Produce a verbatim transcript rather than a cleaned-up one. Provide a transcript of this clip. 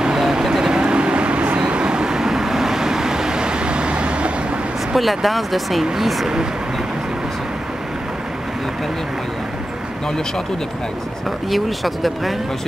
La cathédrale Saint-Guy. C'est pas la danse de Saint-Guy, ça. Non, c'est pas ça. Le Palais Royal. Non, le château de Prague, c'est ça. Ah, il est où le château de Prague? Ben,